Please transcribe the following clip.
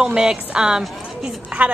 Mix. He's had